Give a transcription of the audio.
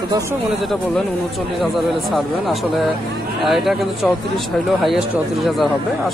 দর্শক, উনি যেটা বললেন 39,000 হলে ছাড়বেন। আসলে এটা কিন্তু 34 হইলেও হাইয়েস্ট 34,000 হবে।